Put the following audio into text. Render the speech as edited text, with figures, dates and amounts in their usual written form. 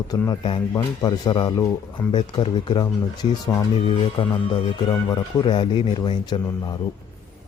Tank bund పరిసరాలు, అంబేద్కర్ విగ్రహం నుంచి స్వామి వివేకానంద విగ్రహం వరకు ర్యాలీ నిర్వహించనున్నారు.